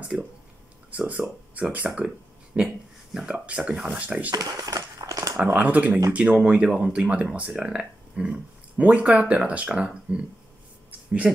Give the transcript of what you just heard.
ですけど、そうそう、すごい気さく、ね、なんか気さくに話したりして。あの時の雪の思い出は本当今でも忘れられない。うん。もう一回あったよな、確かな。うん。